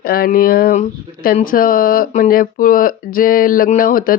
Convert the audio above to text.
आणि त्यांचं म्हणजे जे लग्न होतं.